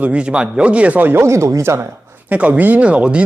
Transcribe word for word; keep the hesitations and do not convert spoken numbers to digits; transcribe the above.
위지만 여기에서 여기도 위잖아요. 그러니까 위는 어디?